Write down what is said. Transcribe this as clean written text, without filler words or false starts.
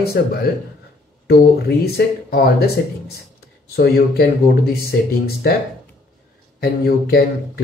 To reset all the settings. So you can go to the settings tab and you can